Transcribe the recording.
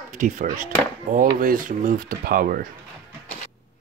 Safety first. Always remove the power.